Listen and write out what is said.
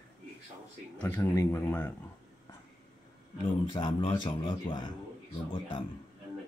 ค่อนข้างนิ่งมากๆ ลม300 200กว่า ลมก็ต่ำ